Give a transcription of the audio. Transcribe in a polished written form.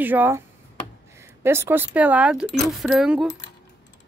Pescoço pelado e o frango.